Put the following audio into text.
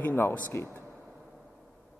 Hinausgeht.